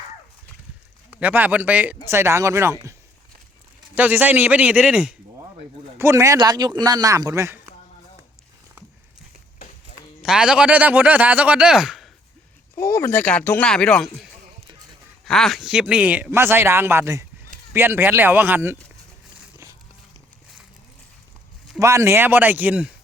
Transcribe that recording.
เดี๋ยวพาเพิ่นไปใส่ด่างก่อนพี่น้อง เจ้าสิใส่หนีไปนี่ติเด้นี่ พุ่นแม่หลักอยู่หน้าน้ำพุ่นแม่ ถ่าซะก่อนเด้อทางพุ่นเด้อ ถ่าซะก่อนเด้อ โอ้ บรรยากาศทุ่งนาพี่น้อง ฮะ คลิปนี้มาใส่ด่างบาดนี่ เปลี่ยนแผนแล้วว่าหั่น หว่านแหบ่ได้กิน